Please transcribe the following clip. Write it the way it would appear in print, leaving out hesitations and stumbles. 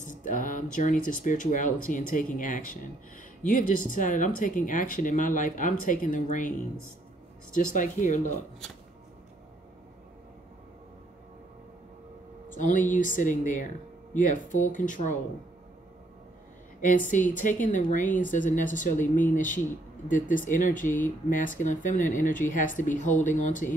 Journey to spirituality and taking action. You have just decided, I'm taking action in my life. I'm taking the reins. It's just like here, look. It's only you sitting there. You have full control. And see, taking the reins doesn't necessarily mean that this energy, masculine, feminine energy, has to be holding on to